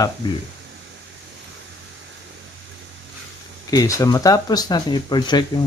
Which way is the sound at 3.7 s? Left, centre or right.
Centre.